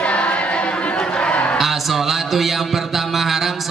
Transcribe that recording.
As-sholatu yang pertama haram.